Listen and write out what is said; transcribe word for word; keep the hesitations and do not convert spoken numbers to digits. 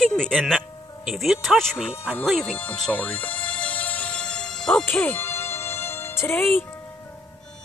Me and that. If you touch me, I'm leaving. I'm sorry. Okay. Today.